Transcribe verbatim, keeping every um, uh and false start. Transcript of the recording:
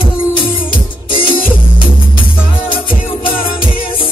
Para ti ou para mí.